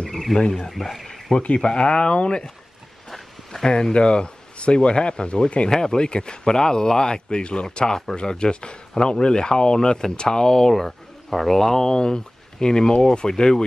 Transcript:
Then, but we'll keep an eye on it and see what happens. We can't have leaking, but I like these little toppers. I don't really haul nothing tall or long anymore. If we do, we